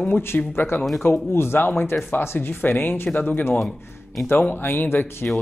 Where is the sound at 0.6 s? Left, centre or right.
Left.